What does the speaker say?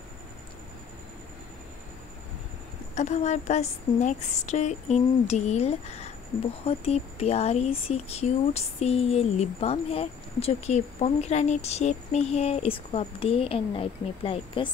अब हमारे पास next in deal बहुत ही प्यारी सी क्यूट सी ये लिप बाम है जो कि पोमेग्रेनेट शेप में है। इसको आप day and night में अप्लाई कर।